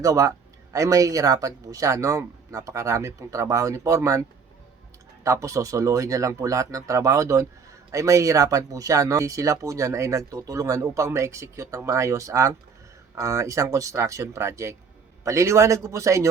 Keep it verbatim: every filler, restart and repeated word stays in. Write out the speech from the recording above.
Gawa, ay mahihirapan po siya, no? Napakarami pong trabaho ni foreman. Tapos sosolohin niya lang po lahat ng trabaho doon, ay mahihirapan po siya, no? Sila po niyan ay nagtutulungan upang ma-execute ng maayos ang uh, isang construction project. Paliliwanag ko po sa inyo.